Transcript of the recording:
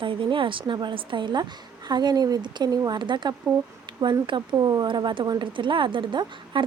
ಇದ್ದೀನಿ, ಅರಿಶಿನ ಬಳಸ್ತಾ ಇಲ್ಲ. ಹಾಗೆ ನೀವು ಇದಕ್ಕೆ ಅರ್ಧ ಕಪ್ಪು 1 ಕಪ್ಪು ರವೆ ತೊಗೊಂಡಿರ್ತಿಲ್ಲ, ಅದರದ್ದು ಅರ್ಧ.